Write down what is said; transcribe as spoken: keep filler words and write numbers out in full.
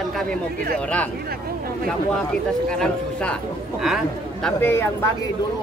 Kami mau pilih orang. Semua kita sekarang susah. Ha? Tapi yang bagi dulu.